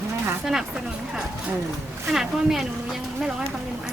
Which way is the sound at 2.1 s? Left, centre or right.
Centre.